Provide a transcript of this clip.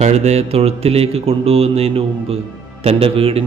കഴുതയെ തൊഴുത്തിലേക്ക് കൊണ്ടുപോകുന്നതിന് മുമ്പ് തന്റെ വീടിന്റെ